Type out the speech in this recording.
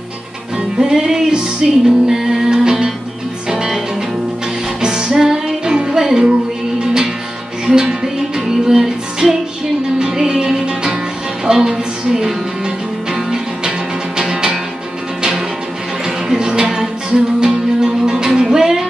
I'm ready to see now today a sign of where we could be, but it's taking me all to you. 'Cause I don't know where.